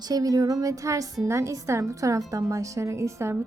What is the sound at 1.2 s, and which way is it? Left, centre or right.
A woman's voice, right.